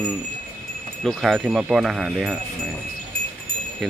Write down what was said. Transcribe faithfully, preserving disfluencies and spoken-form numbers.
ลูกค้าที่มาป้อนอาหารด้วยฮะ เห็น